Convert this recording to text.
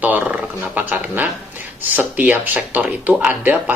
Kenapa? Karena setiap sektor itu ada.